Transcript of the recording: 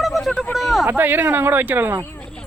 அத்தா இருங்க, நான் கூட வைக்கிறேன்.